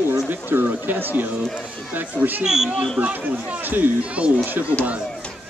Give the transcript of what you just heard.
Victor Ocasio. Back to receive number 22, Cole Schiffelbein.